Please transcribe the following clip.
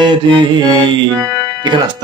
ঋণ। এখানে আসতে।